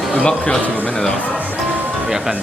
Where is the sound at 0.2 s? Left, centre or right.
Left.